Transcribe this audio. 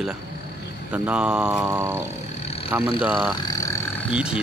了，等到他们的遗体。